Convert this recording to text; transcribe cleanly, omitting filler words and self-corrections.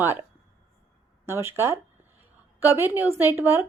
नमस्कार, Kabir news network.